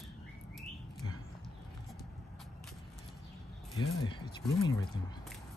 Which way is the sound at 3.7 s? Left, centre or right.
Centre.